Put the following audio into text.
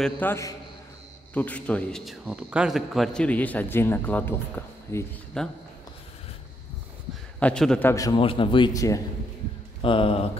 Этаж. Тут что есть? Вот у каждой квартиры есть отдельная кладовка. Видите, да? Отсюда также можно выйти к